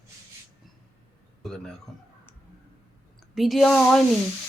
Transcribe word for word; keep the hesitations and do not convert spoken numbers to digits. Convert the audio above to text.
কেন এখন? ভিডিও আমার হয়নি।